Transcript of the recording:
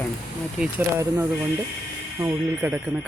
ആ ടീച്ചറായിരുന്നത് കൊണ്ട് ആ ഉള്ളിൽ കിടക്കുന്ന.